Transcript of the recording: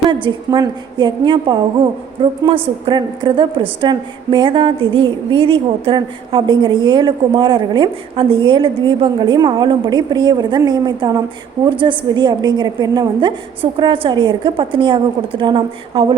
ஜிஹ்மன், யக்ஞபாகு, ருக்மசுக்ரன், கிருதபிருஷ்டன், மேதாதிதி, வீதிஹோத்திரன் அப்படிங்கிற 7 குமாரர்களையும் அந்த 7 தீபங்களையும் ஆளும்படி பிரியவிரதன் நியமித்தானாம். ஊர்ஜஸ்வதி அப்படிங்கிற பெண்ணை வந்து சுக்கராச்சாரியருக்கு பத்னியாக கொடுத்துட்டானாம். அவள்.